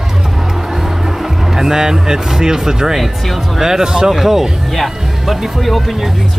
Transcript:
And then it seals the drink. It seals already. That is so cool. Yeah, but before you open your drinks,